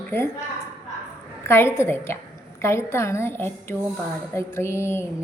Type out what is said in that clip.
നമുക്ക് കഴുത്ത് തയ്ക്കാം. കഴുത്താണ് ഏറ്റവും പാട്. ഇത്രയും.